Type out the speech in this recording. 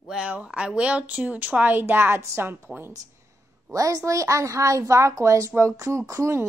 Well, I will to try that at some point. Leslie and Hi Vaquez Roku.